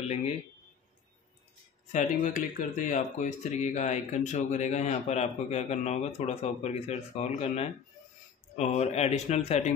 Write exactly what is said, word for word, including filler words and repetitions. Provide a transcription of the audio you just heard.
लेंगे। सेटिंग पर क्लिक करते ही आपको इस तरीके का आइकन शो करेगा। यहाँ पर आपको क्या करना होगा, थोड़ा सा ऊपर की साइड स्क्रॉल करना है और एडिशनल सेटिंग।